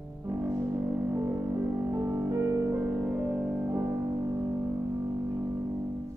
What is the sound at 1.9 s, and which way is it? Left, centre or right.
Music, right.